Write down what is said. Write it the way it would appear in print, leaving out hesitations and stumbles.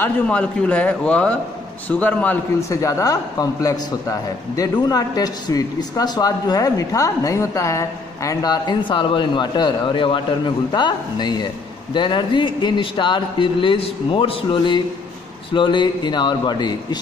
जो मॉलिक्यूल है वह शुगर मॉलिक्यूल से ज़्यादा कॉम्प्लेक्स होता है। They do not taste sweet, इसका स्वाद जो है मीठा नहीं होता है। And are insoluble in water, और यह वाटर में घुलता नहीं है। The energy in starch is release more slowly slowly in our body.